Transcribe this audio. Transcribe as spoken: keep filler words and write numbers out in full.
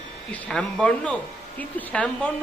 কি শ্যামবর্ণ? কিন্তু শ্যামবর্ণ।